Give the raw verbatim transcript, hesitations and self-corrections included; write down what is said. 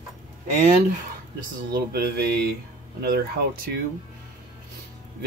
And this is a little bit of a another how-to.